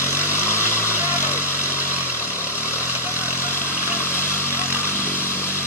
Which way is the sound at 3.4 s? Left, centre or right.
Left.